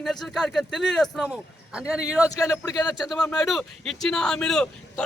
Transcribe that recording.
నిరసన కార్యక్రమం తెలియజేస్తున్నాము. అందుకని ఈ రోజుకైనా ఎప్పటికైనా చంద్రబాబు నాయుడు ఇచ్చిన హామీలు.